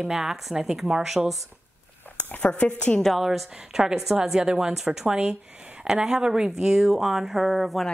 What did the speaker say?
Maxx and I think Marshall's for $15. Target still has the other ones for $20. And I have a review on her of when